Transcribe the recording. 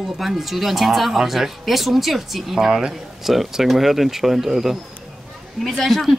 我帮你揪掉，你先粘好就行，别松劲儿，紧一点。 Zeig mal her den Joint, Alter. 你没粘上。